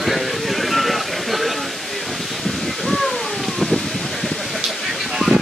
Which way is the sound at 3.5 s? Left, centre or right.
Centre.